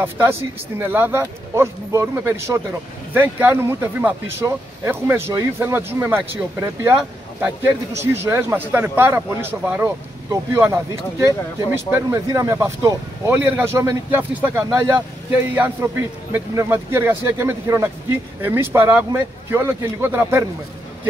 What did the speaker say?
Φτάσει στην Ελλάδα όσο μπορούμε περισσότερο. Δεν κάνουμε ούτε βήμα πίσω. Έχουμε ζωή, θέλουμε να τη ζούμε με αξιοπρέπεια. Τα κέρδη τους ή οι ζωές μας ήταν πάρα πολύ σοβαρό, το οποίο αναδείχτηκε και εμείς παίρνουμε δύναμη από αυτό. Όλοι οι εργαζόμενοι και αυτοί στα κανάλια και οι άνθρωποι με την πνευματική εργασία και με τη χειρονακτική, εμείς παράγουμε και όλο και λιγότερα παίρνουμε. Και